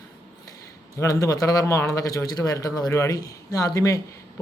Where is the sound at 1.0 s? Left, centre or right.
Left.